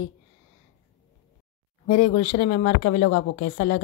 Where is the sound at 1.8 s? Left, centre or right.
Left.